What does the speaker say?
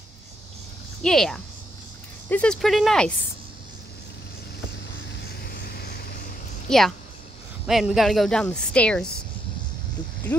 Yeah. This is pretty nice. Yeah. Man, we gotta go down the stairs.